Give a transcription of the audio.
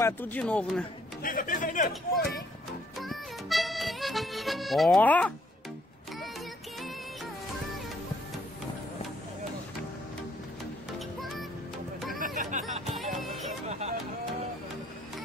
É tudo de novo, né? Pisa, pisa, mineiro! Ó!